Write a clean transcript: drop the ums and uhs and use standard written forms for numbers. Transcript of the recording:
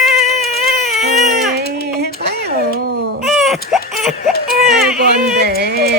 에이, 해봐요. 아이고, 안 돼.